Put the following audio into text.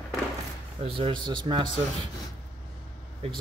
Is there's this massive